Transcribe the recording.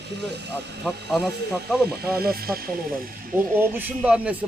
Şimdi anası takkalı mı? Ha, anası takkalı olan. O kuşun da annesi.